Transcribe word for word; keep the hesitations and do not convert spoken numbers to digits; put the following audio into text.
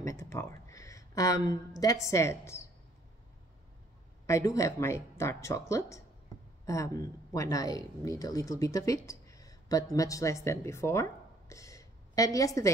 MetaPower. Um, that said, I do have my dark chocolate um, when I need a little bit of it, but much less than before. And yesterday